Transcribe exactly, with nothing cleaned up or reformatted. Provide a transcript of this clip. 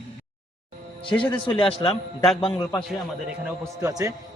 সেই সাথে চলে আসলাম ডাক বাংলোর পাশে, আমাদের এখানে উপস্থিত আছে।